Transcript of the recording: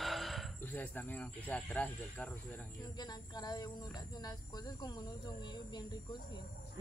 Ustedes también, aunque sea atrás del carro, se hubieran ido. Que en la cara de uno le hacen las cosas como no son ellos bien ricos, sí.